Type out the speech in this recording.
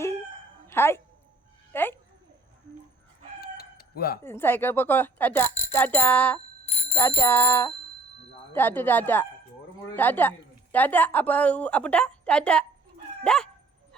Hi. ഏയ്, cycle പൊക്കോ. ടാറ്റ ടാറ്റ ടാറ്റ ടാറ്റ ടാറ്റ ടാറ്റ ടാറ്റ. അപ്പൊ അപ്പട്ടാ ടാറ്റ ഡാ.